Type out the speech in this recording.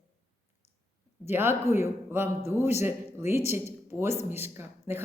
Дякую, вам дуже личить посмішка. Нехай